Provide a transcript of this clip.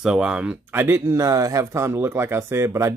So I didn't have time to look like I said, but I